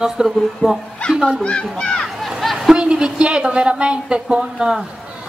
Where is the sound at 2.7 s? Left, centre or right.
Centre.